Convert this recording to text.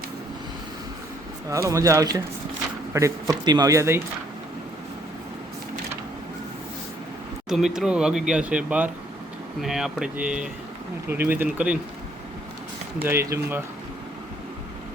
હાલો, મજા આવશે. ઘડીક ભક્તિમાં આવ્યા તઈ. તો મિત્રો, વાગી ગયા છે 12 અને આપણે જે એટલું નિવેદન કરીને જઈએ જમવા.